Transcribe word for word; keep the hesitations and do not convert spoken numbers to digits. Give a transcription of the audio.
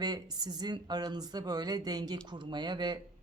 Ve sizin aranızda böyle denge kurmaya ve